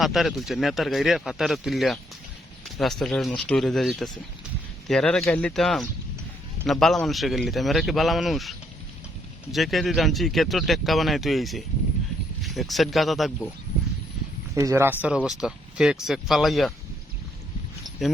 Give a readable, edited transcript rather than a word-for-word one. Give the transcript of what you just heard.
ফাতারে তুলছে, নেতার গাইরে ফাতারে তুললিয়া রাস্তাটা নষ্ট হয়ে যায় যেতেছে। এরারে গাইলিতাম না বালা মানুষের গাইলিতাম? এরা কি বালা মানুষ? যে কেতে জানছি ক্ষেত্র টেক্কা বানাই তুই আইছে, এক সাইড গাঁথা থাকবো। এই যে রাস্তার অবস্থা, ফেক সেক ফালাইয়া।